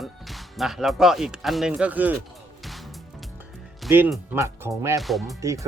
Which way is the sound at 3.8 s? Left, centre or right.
Centre.